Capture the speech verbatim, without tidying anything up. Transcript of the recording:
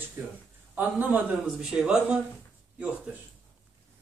Çıkıyor. Anlamadığımız bir şey var mı? Yoktur.